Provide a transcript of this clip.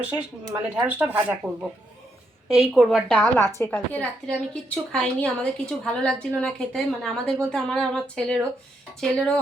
ঢ্যাঁড়সটা ভাজা করব, এই করবো। আর ডাল আছে। কালকে রাত্রে আমি কিচ্ছু খাইনি, আমাদের কিছু ভালো লাগছিল না খেতে, মানে আমাদের বলতে আমার ছেলেরও।